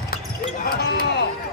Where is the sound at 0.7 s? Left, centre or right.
Left.